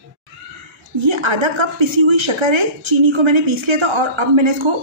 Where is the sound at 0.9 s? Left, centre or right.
Right.